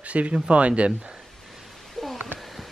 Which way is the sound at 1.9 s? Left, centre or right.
Centre.